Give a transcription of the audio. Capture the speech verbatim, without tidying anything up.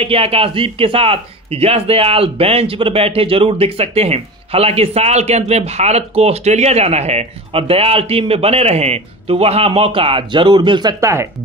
कि आकाशदीप के साथ यश दयाल बेंच पर बैठे जरूर दिख सकते हैं। हालांकि साल के अंत में भारत को ऑस्ट्रेलिया जाना है और दयाल टीम में बने रहें तो वहां मौका जरूर मिल सकता है।